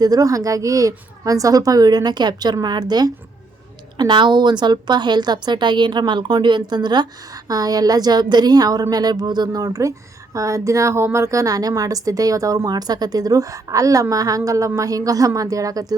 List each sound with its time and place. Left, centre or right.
0.0 s a woman's voice: right
3.9 s a woman's voice: right